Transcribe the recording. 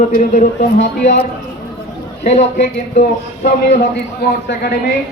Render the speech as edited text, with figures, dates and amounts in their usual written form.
প্রতিরোধের উত্তম হাতিয়ার, সে লক্ষ্যে কিন্তু সামিউল হক স্পোর্টস একাডেমি।